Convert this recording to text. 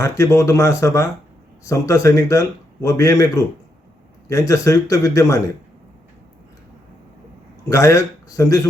भारतीय बौद्ध महासभा, समता सैनिक दल व BMA group यांच्या संयुक्त विद्यमाने गायक संदेश.